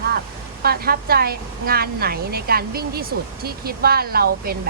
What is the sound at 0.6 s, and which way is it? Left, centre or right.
A woman's voice, right.